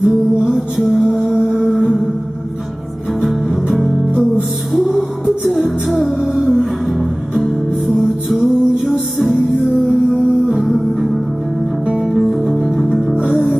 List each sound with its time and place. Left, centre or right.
0.0 s music: centre
3.2 s music: centre
5.2 s music: centre
5.9 s music: centre
7.3 s music: right
8.0 s music: centre
8.9 s music: right
10.6 s music: centre
12.1 s music: centre
13.2 s music: right